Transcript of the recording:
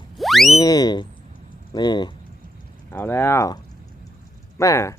นี่ นี่ เอาแล้ว แม่